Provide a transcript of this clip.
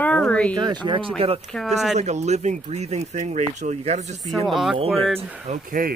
Oh my gosh, you actually got to, this is like a living, breathing thing, Rachel. You got to just be in the moment. Okay.